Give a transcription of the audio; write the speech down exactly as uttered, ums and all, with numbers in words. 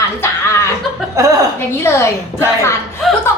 หรือจ๋า อย่างนี้เลย ใช่ ฉันกูตก